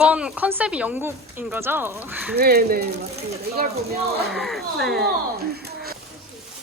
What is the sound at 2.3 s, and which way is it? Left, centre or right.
Speech, right.